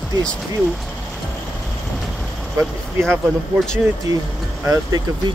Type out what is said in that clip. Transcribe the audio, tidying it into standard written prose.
This view, but if we have an opportunity, I'll take a video.